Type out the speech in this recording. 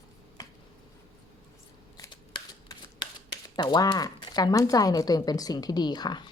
แต่ว่าการมั่นใจในตัวเองเป็นสิ่งที่ดีค่ะ